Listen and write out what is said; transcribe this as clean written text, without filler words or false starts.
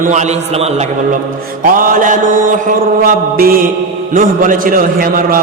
নূহ আলাইহিস সালাম আল্লাহকে বলল, ক্বালা নূহুর রাব্বি, নূহ বলেছিল হে আমার রব।